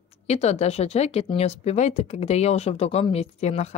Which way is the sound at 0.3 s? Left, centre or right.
Left.